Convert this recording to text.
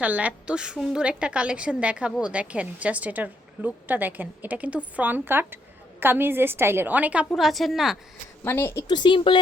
মাশাআল্লাহ, এত সুন্দর একটা কালেকশন দেখাবো। দেখেন জাস্ট এটার লুকটা দেখেন, এটা কিন্তু ফ্রন্ট কাট কামিজ স্টাইলের। অনেক আপুর আছেন না, মানে একটু সিম্পলের।